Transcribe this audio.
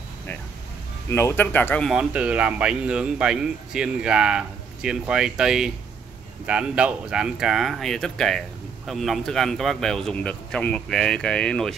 Đấy. Nấu tất cả các món từ làm bánh, nướng bánh, chiên gà, chiên khoai tây, rán đậu, rán cá hay tất cả hâm nóng thức ăn các bác đều dùng được trong một cái nồi.